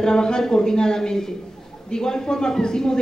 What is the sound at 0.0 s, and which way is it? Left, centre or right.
A woman's voice, left.